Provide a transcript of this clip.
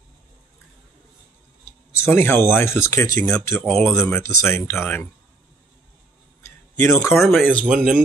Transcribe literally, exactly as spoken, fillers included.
It's funny how life is catching up to all of them at the same time. You know, karma is one of them.